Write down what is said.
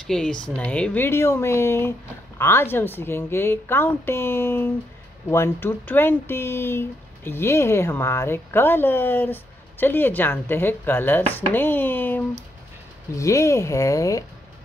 के इस नए वीडियो में आज हम सीखेंगे काउंटिंग 1 to 20। ये है हमारे कलर्स। चलिए जानते हैं कलर्स नेम। ये है।